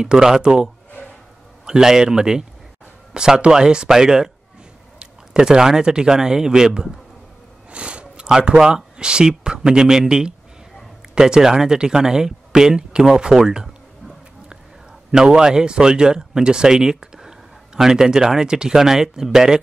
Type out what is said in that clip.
तो राहतो लायरमध्ये. सातवा आहे स्पायडर, त्याचं राहण्याचं ठिकाण आहे वेब. आठवा शीप म्हणजे मेंढी, त्याचे राहण्याचं ठिकाण आहे पेन किंवा फोल्ड. नववा आहे सोल्जर म्हणजे सैनिक आणि त्यांचे राहण्याचे ठिकाण आहेत बॅरेक.